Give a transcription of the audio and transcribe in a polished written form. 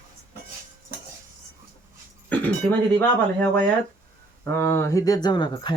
ती म्हणजे ती बाबाला ह्या वयात हे देत जाऊ नका खाय.